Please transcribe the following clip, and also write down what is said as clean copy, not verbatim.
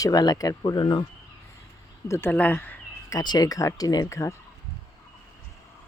এলাকার পুরনো দোতলা কাঠের ঘর, টিনের ঘর।